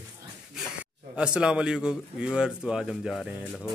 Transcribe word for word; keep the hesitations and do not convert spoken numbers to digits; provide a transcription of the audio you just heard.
अस्सलाम वालेकुम व्यूअर्स, तो आज हम जा रहे हैं लाहौर।